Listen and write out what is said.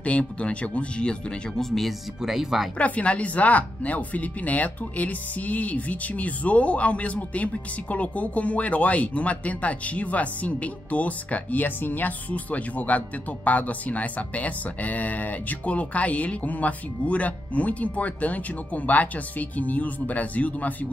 Tempo, durante alguns dias, durante alguns meses e por aí vai. Para finalizar, né, o Felipe Neto, ele se vitimizou ao mesmo tempo que se colocou como herói, numa tentativa assim bem tosca e assim me assusta o advogado ter topado assinar essa peça, de colocar ele como uma figura muito importante no combate às fake news no Brasil, de uma figura